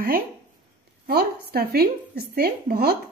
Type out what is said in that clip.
है और स्टफिंग इससे बहुत।